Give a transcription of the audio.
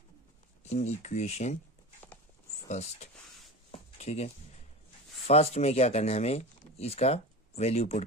In equation first, ठीक है। First में क्या करना है हमें, इसका वैल्यू पुट।